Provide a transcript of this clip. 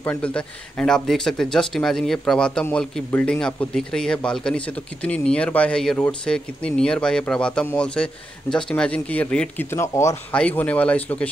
Point मिलता है। And आप देख सकते हैं, जस्ट इमेजिन ये प्रभातम मॉल की बिल्डिंग आपको दिख रही है बालकनी से, तो कितनी नियर बाय है ये रोड से, कितनी नियर बाय है प्रभातम मॉल से। जस्ट इमेजिन कि ये रेट कितना और हाई होने वाला है इस लोकेशन।